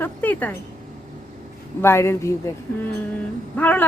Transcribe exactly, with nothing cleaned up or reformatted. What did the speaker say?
সত্যিই তাই। বাইরের ভিউ দেখ। হুম, ভালো।